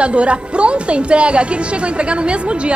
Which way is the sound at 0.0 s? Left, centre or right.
Right.